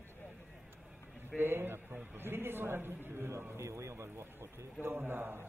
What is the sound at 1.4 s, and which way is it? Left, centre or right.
A man's voice, right.